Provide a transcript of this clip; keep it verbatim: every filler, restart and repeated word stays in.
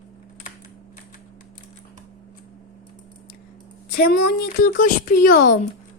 Czemu oni tylko śpią?